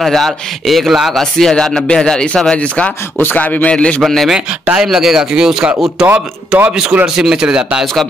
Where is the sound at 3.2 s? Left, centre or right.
Left.